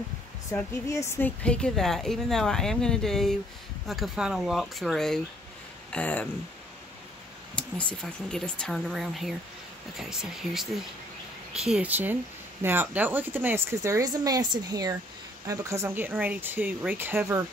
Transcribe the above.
So I'll give you a sneak peek of that, even though I am going to do like a final walkthrough. Let me see if I can get us turned around here. Okay, so here's the kitchen. Now, don't look at the mess, because there is a mess in here because I'm getting ready to recover.